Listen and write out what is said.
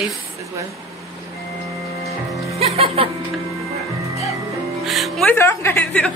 As well. Moi sorom khai ase.